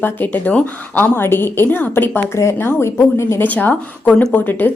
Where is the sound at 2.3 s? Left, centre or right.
Left.